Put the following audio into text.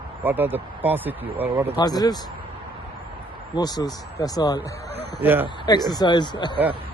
What are the positive or what are the Positives? Muscles, that's all. Yeah. Exercise.